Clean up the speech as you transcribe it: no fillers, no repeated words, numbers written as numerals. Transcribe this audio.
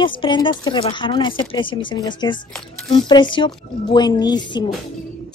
Prendas que rebajaron a ese precio, mis amigas, que es un precio buenísimo.